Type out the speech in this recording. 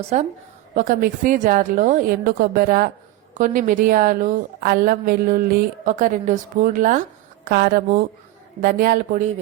కోసం ఒక మిక్సీ జార్లో ఎండు కొబ్బరి, కొన్ని మిరియాలు, అల్లం వెల్లుల్లి, ఒక 2 స్పూన్ల కారము, ధనియాల పొడి.